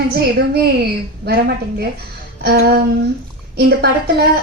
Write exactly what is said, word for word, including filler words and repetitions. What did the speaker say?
எதுவுமே வர மாட்டேங்குது. ஆம், இந்த படத்துல.